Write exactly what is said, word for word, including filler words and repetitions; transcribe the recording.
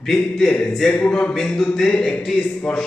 বৃত্তের যে কোনো বিন্দুতে একটি স্পর্শ।